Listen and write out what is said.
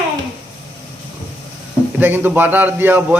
এটা কিন্তু বাটার দিয়া।